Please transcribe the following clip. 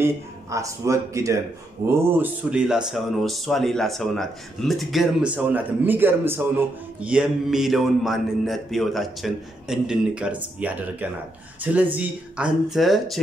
አስወግደን እሱ ሌላ ሰው ነው፣ እሷ ሌላ ሰው ናት፣ የምትገርም ሰው ናት፣ የሚገርም ሰው ነው የሚለውን ማንነት በህይወታችን እንድንቀርጽ ያደርገናል። ስለዚህ አንተ